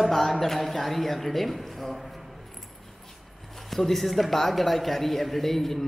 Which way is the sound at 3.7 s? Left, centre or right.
Centre.